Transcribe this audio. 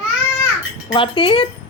वाटीत.